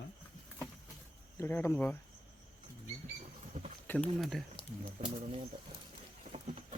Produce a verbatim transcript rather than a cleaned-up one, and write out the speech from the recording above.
ఇక్కడ ఏడుంది బా? కింద ఉందంటే. మొత్తం మూడు ఉన్నాయంట.